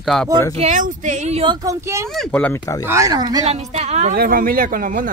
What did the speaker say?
¿Por qué usted y yo con quién? Por la amistad. Ay, la amistad. Por ser familia con la mona.